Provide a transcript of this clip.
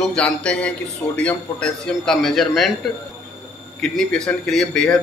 लोग जानते हैं कि सोडियम पोटेशियम का measurement kidney patient के लिए बेहद।